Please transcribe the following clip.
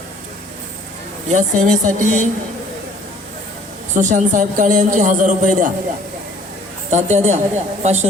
या सेवेसाठी सुशांत साहेब काळे यांची 1000 रुपये द्या. तात्या द्या 500.